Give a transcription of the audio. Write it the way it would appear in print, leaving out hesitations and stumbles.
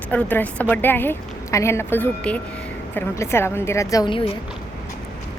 रुद्रांशचा birthday आहे आणि ह्यांना पण सुट्टी आहे, तर म्हटलं चला मंदिरात जाऊन येऊया.